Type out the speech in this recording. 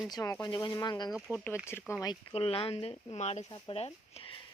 கொஞ்சம் கொஞ்சம் கொஞ்சமாக அங்கங்கே போட்டு வச்சுருக்கோம் வைக்கோல்லாம் வந்து மாடு சாப்பிட.